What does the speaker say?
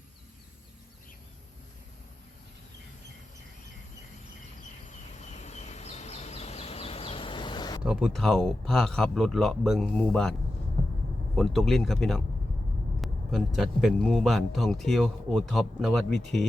ทอผู้เฒ่าพาขับรถเลาะเบิงหมู่บ้าน ฝนตกลิ้นครับพี่น้อง เพิ่นจัดเป็นหมู่บ้านท่องเที่ยวโอท็อปนวัตวิถี